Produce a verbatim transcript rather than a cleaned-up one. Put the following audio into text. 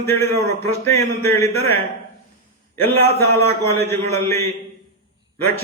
ಅಂತ ಹೇಳಿದ್ರೆ, ಅವರ ಪ್ರಶ್ನೆ ಏನಂತ ಹೇಳಿದರೆ, ಎಲ್ಲಾ ಶಾಲಾ ಕಾಲೇಜುಗಳಲ್ಲಿ. ರಕ್ಷ.